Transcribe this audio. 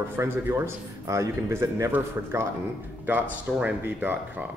Friends of yours, you can visit neverforgotten.storenvy.com.